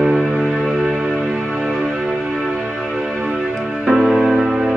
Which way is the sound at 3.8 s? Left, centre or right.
Centre.